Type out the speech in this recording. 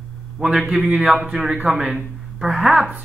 When they're giving you the opportunity to come in, perhaps.